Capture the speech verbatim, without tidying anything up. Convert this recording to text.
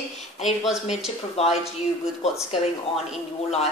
And it was meant to provide you with what's going on in your life.